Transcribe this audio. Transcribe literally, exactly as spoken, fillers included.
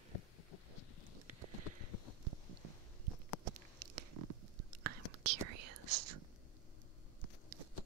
I'm curious.